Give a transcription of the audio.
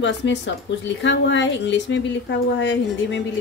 बस में सब कुछ लिखा हुआ है, इंग्लिश में भी लिखा हुआ है, हिंदी में भी।